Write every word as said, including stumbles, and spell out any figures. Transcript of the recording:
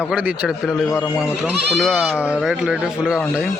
ఒకటే తెచ్చాడు పిల్లలు. ఈ వారం మాత్రం ఫుల్గా రేట్లు రేటు ఫుల్గా ఉన్నాయి.